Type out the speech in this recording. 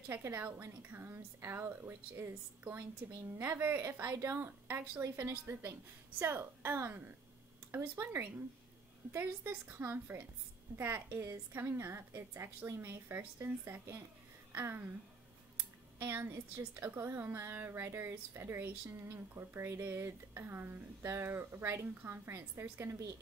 Check it out when it comes out, which is going to be never if I don't actually finish the thing. So, I was wondering, there's this conference that is coming up. It's actually May 1st and 2nd. And it's just Oklahoma Writers Federation Incorporated, the writing conference. There's going to be